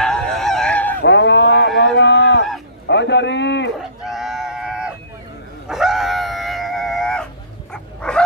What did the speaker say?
واهه واهه واهه واهه هزاري.